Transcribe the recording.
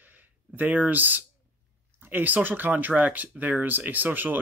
There's a social contract, there's a social